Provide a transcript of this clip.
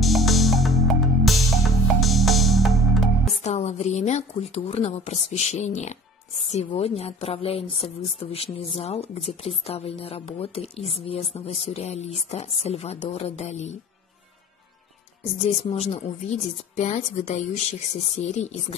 Настало время культурного просвещения. Сегодня отправляемся в выставочный зал, где представлены работы известного сюрреалиста Сальвадора Дали. Здесь можно увидеть 5 выдающихся серий из